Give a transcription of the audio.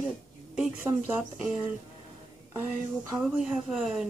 A big thumbs up, and I will probably have a